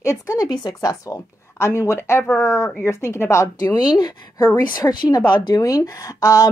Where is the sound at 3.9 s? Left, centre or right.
Left.